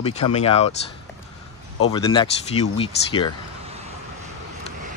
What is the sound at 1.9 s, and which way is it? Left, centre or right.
A man's voice, centre.